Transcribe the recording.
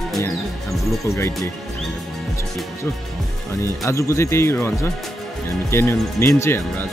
यहाँ हाम्रो लोकल गाइडले हामीलाई भन्नुहुन्छ के कसो। अनि आजको चाहिँ त्यही रहन्छ, हामी क्यान्यन मेन चाहिँ हाम्रो आज।